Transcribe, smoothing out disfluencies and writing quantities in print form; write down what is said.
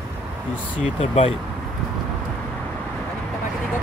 Isi terbaik.